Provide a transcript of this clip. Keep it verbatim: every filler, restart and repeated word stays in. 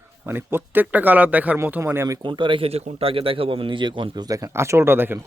মানে প্রত্যেকটা কালার দেখার মতো, মানে আমি কোনটা রেখে যে কোনটা আগে দেখাবো আমি নিজে কনফিউজ। দেখেন আঁচলটা দেখেন।